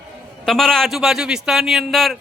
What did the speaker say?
તમારા આજુબાજુ વિસ્તારની અંદર.